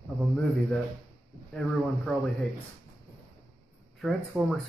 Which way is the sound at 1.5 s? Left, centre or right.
Centre.